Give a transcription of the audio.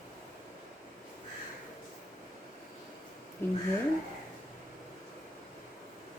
Inhale.